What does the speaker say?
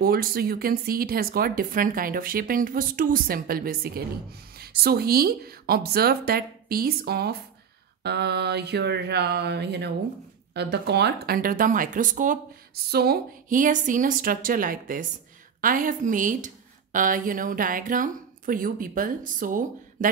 So you can see it has got different kind of shape and it was too simple basically. So he observed that piece of the cork under the microscope. So he has seen a structure like this. I have made diagram for you people so that